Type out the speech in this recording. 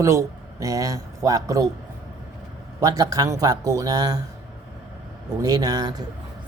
กรุนะฝากกรุ วัดระฆังฝากกรุนะ ตรงนี้นะ